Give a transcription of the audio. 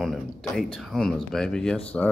On them Daytonas, baby. Yes, sir.